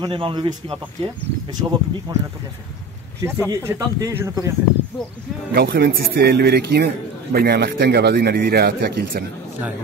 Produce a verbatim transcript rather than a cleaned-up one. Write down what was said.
Venez m'enlever ce qui m'appartient, mais sur la voie publique, moi je ne peux rien faire. J'ai essayé, j'ai tenté, je ne peux rien faire. Gaur hemen zizte L Berekin, baina artean Gabadin ari dira ateak hiltzen.